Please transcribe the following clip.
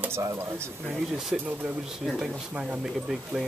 The sidelines. Man, you just sitting over there. We just thinking somebody got to make a big play.